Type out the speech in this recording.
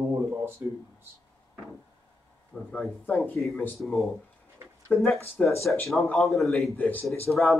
All of our students. Okay, thank you, Mr. Moore. The next section, I'm going to lead this, and it's around